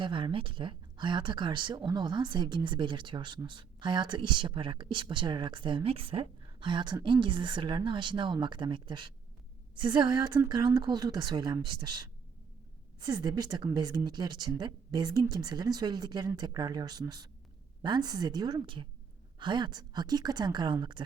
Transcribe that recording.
Vermekle hayata karşı ona olan sevginizi belirtiyorsunuz. Hayatı iş yaparak, iş başararak sevmekse hayatın en gizli sırlarına aşina olmak demektir. Size hayatın karanlık olduğu da söylenmiştir. Siz de bir takım bezginlikler içinde bezgin kimselerin söylediklerini tekrarlıyorsunuz. Ben size diyorum ki hayat hakikaten karanlıktır.